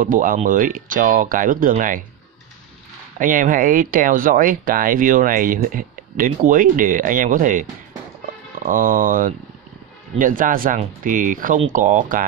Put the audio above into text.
Một bộ áo mới cho cái bức tường này. Anh em hãy theo dõi cái video này đến cuối để anh em có thể nhận ra rằng thì không có.